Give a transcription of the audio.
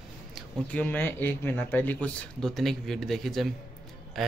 उनकी मैं एक महीना पहले कुछ दो तीन एक वीडियो देखी जब।